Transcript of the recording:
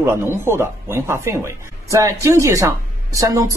了浓厚的文化氛围。在经济上，山东。